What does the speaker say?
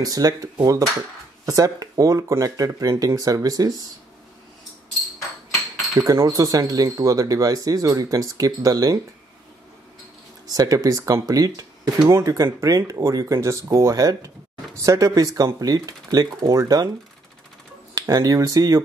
Select all the accept all connected printing services. You can also send link to other devices, or you can skip the link. Setup is complete. If you want, you can print, or you can just go ahead. Setup is complete. Click all done, and you will see your